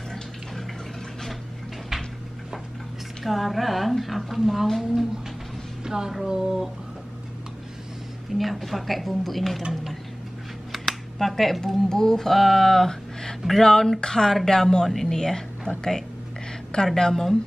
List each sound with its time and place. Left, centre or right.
3.3 s a woman's voice: centre
5.9 s music: centre
6.2 s speech: centre
8.3 s a woman's voice: centre
10.7 s a sound: centre
11.6 s speech: centre
12.3 s speech: centre
16.7 s speech: left